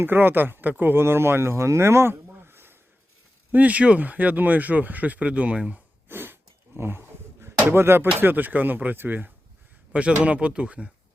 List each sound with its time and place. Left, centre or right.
0.0 s speech: right
3.5 s speech: centre
6.1 s a sound: right
7.6 s speech: right